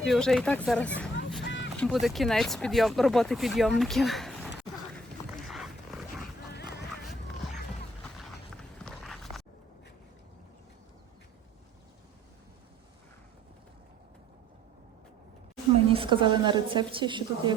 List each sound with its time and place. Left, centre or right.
0.0 s speech: centre
1.5 s vehicle: left
1.8 s speech: centre
5.5 s a sound: centre
8.8 s a sound: centre
15.9 s a woman's voice: centre